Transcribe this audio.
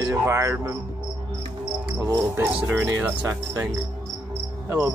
His environment, all the little bits that are in here, that type of thing. Hello.